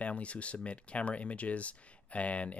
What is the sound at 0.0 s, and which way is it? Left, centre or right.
Speech, left.